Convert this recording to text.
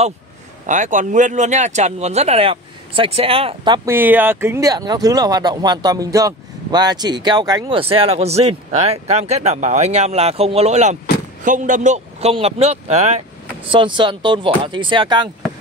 Đấy, còn nguyên luôn nhá, trần còn rất là đẹp, sạch sẽ, tapi kính điện các thứ là hoạt động hoàn toàn bình thường. Và chỉ keo cánh của xe là còn zin. Đấy, cam kết đảm bảo anh em là không có lỗi lầm, không đâm đụng, không ngập nước. Đấy, sơn sườn tôn vỏ thì xe căng.